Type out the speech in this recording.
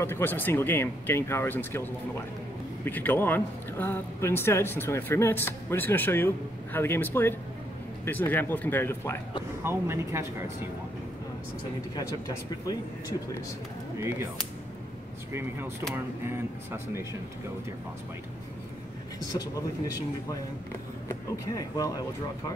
Throughout the course of a single game, gaining powers and skills along the way. We could go on, but instead, since we only have 3 minutes, we're just going to show you how the game is played. This is an example of competitive play. How many cash cards do you want? Since I need to catch up desperately, 2 please. There you go. Screaming Hailstorm and Assassination to go with your Frostbite. It's such a lovely condition we play in. Okay, well, I will draw a card.